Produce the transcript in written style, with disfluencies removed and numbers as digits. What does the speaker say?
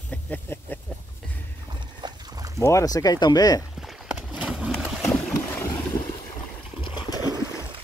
Bora, você quer ir também?